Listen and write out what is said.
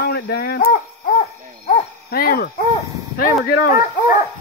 On it, Dan. Hammer. Hammer, get on it.